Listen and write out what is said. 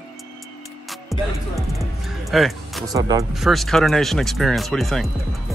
Hey. What's up, dog? First Cutter Nation experience. What do you think?